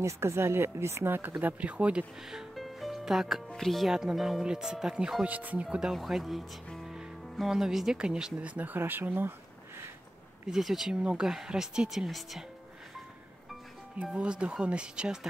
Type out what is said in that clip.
Мне сказали, весна, когда приходит, так приятно на улице, так не хочется никуда уходить. Но оно везде, конечно, весной хорошо, но здесь очень много растительности. И воздух, он и сейчас так.